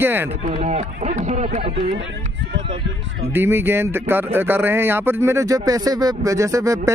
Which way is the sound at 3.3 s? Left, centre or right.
Right.